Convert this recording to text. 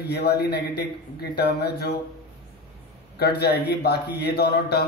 ये वाली नेगेटिव की टर्म है जो कट जाएगी, बाकी ये दोनों टर्म।